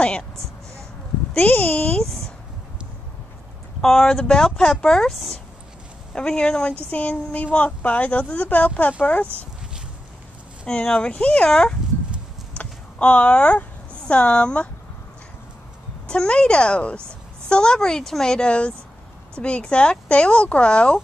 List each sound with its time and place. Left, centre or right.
0.0 s speech: centre
1.3 s speech: left
2.0 s a sound: centre
3.8 s speech: centre
6.1 s speech: centre
6.9 s speech: left
10.7 s speech: centre
16.1 s speech: centre